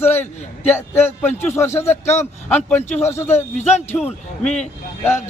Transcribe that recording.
राहील. त्या त्या 25 वर्षाचं काम आणि 25 वर्षाचं विजन ठेवून मी.